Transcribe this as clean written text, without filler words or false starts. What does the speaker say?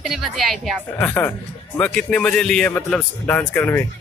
कितने बजे आए थे आप? मैं कितने मजे लिए मतलब डांस करने में?